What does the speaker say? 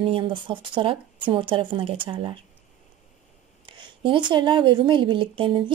Yanında saf tutarak Timur tarafına geçerler. Yeniçeriler ve Rumeli birliklerinin.